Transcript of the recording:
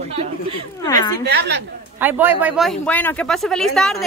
Si te hablan. Ahí voy, voy, voy. Bueno, que pase feliz tarde.